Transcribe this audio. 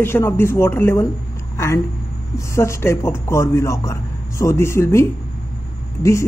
Of this water level, and such type of curve will occur. So this